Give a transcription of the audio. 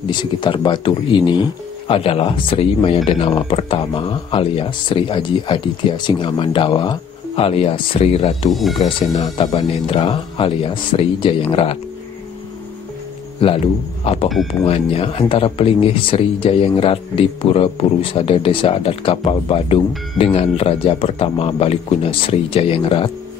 Di sekitar Batur ini adalah Sri Mayadenawa pertama alias Sri Aji Aditya Singhamandawa alias Sri Ratu Ugrasena Tabanendra alias Sri Jayengrat. Lalu, apa hubungannya antara pelinggih Sri Jayengrat di Pura Purusada Desa Adat Kapal Badung dengan Raja pertama Bali Kuno Sri Jayengrat?